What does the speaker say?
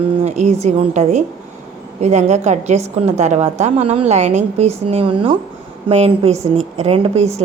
ఈజీగా ఉంటుంది. ఈ విధంగా కట్ చేసుకున్న తర్వాత మనం లైనింగ్ పీస్ని మెయిన్ పీస్ని రెండు పీసులు.